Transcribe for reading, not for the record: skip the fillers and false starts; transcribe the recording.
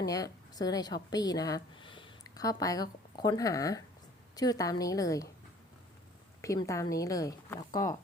อันนี้ซื้อใน Shopee นะคะ เข้าไปก็ค้นหา ชื่อตามนี้เลย พิมพ์ตามนี้เลย แล้วก็